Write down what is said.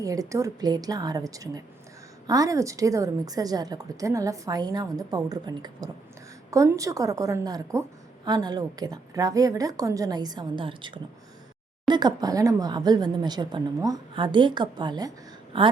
எடுத்து ஒரு பிளேட்டில் ஆற வச்சுருங்க. ஆற வச்சுட்டு இதை ஒரு மிக்சர் ஜாரில் கொடுத்து நல்லா ஃபைனாக வந்து பவுட்ரு பண்ணிக்க போகிறோம். கொஞ்சம் கொர கொரன்னு தான் இருக்கும், ஆனாலும் ஓகே தான். ரவையை விட கொஞ்சம் நைஸாக வந்து அரைச்சிக்கணும். இந்த கப்பால் நம்ம அவல் வந்து மெஷர் பண்ணுமோ அதே கப்பால்.